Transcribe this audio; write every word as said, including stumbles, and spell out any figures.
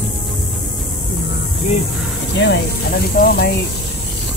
Okay, may ano dito, may.